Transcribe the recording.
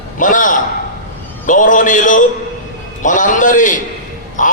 మన గౌరవనీయులు మనందరి.